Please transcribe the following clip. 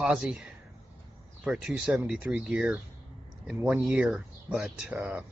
Posi for a 273 gear in 1 year, but